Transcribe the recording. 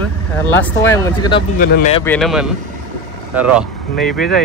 लास्टआव आं मोनसे खोथा बुंगोन होननाया बेनोमोन। र' नैबे जाहैबाय।